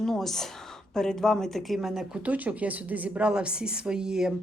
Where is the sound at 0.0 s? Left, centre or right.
Centre.